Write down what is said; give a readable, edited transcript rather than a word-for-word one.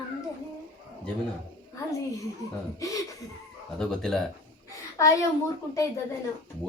ಜಮೀನು? ಅಲ್ಲಿ. ಹಾಂ, ಅದು ಗೊತ್ತಿಲ್ಲ. ಅಯ್ಯೋ, 3 ಕುಂಟೆ ಇದ್ದದೇನೋ.